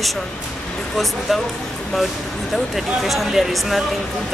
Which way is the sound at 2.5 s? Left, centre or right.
Centre.